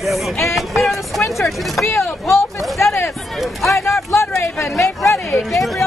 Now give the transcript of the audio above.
And Finner the Squinter to the field. Paul Fitzdennis, Einar Bloodraven, make ready. Gabriel.